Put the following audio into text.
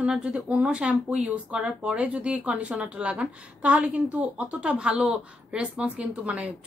যদি অন্য shampoo use করার পরে যদি কন্ডিশনারটা লাগান তাহলে কিন্তু অতটা ভালো রেসপন্স কিন্তু মানে।